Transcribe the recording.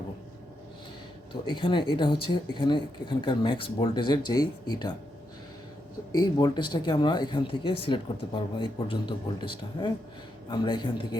তো এখানে এটা হচ্ছে এখানকার ম্যাক্স ভোল্টেজের যেই এটা, তো এই ভোল্টেজটাকে আমরা এখান থেকে সিলেক্ট করতে পারবো, এই পর্যন্ত ভোল্টেজটা। হ্যাঁ, আমরা এখান থেকে।